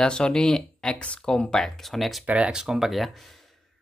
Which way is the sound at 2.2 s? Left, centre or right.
Right.